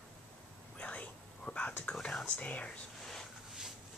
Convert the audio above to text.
Willie, we're about to go downstairs.